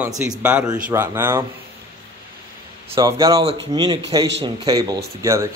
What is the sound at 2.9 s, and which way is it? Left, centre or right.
Speech, centre.